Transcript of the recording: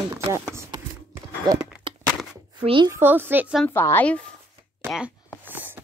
Jacks. Look. 3, 4, 6, and 5. Yeah.